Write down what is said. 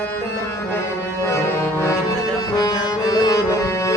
लपलंय रे, माझ्या मनात लपलंय.